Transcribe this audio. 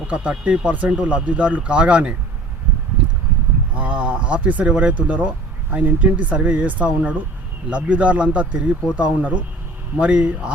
ఒక 30% లబ్ధిదారులు కాగానే ఆఫీసర్ ఎవరైతే ఉన్నారో ఆయన ఇంటింటి సర్వే చేస్తూ ఉన్నాడు. లబ్ధిదారులంతా తిరిగిపోతూ ఉన్నారు. మరి.